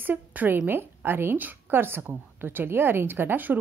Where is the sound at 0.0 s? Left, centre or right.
Right.